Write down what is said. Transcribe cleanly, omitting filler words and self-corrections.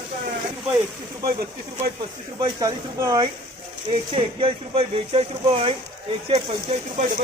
रुपये, 31 रुपये, 32 रुपये, 35 रुपये, 40 रुपये, 141 रुपये, 42 रुपये, 145 रुपये.